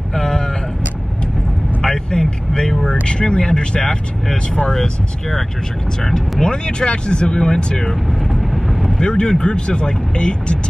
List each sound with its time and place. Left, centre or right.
0.1 s a sound: centre
2.0 s vehicle: centre
6.4 s speech: left
7.3 s speech: centre
9.0 s speech: left